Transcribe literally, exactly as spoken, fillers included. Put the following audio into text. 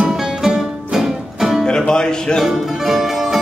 Era paixão.